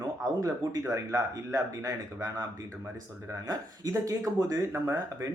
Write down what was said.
அவங்கள கூட்டிட்டு வரீங்களா? இல்ல அப்படின்னா எனக்கு வேணாம் அப்படின்ற மாதிரி சொல்லிடுறாங்க. இதை கேட்கும்போது நம்ம